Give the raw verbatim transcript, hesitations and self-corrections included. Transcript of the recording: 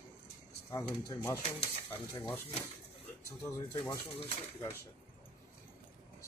Sometimes when you take mushrooms, I didn't take mushrooms. Sometimes when you take mushrooms and shit, you got shit.